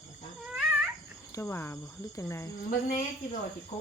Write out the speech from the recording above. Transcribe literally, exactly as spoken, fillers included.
จะว่าบ่หรือจังใด เบิ่งแน่ที่รอจิโค